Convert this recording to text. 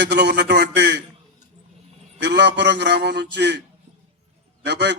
ఉన్నటువంటి తిల్లాపురం గ్రామం నుంచి 70